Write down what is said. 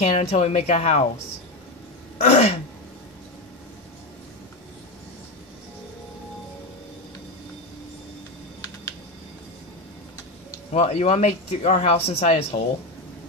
Can't until we make a house. Well, you want to make our house inside his hole?